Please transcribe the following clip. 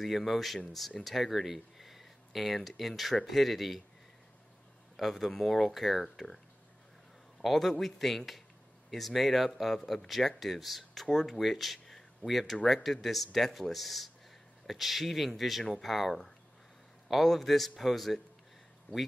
The emotions, integrity, and intrepidity of the moral character. All that we think is made up of objectives toward which we have directed this deathless, achieving visional power. All of this posit, we